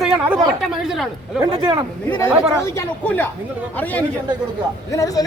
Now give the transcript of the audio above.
ചെയ്യണം? അത് പറ. ഒറ്റ മനുഷ്യരാണ്. എന്ത് ചെയ്യണം? ഇതിനെതിരെ അത് പറ. ചോദിക്കാൻ ഒക്കില്ല. അറിയാം എനിക്ക്. ഇതിനൊരു.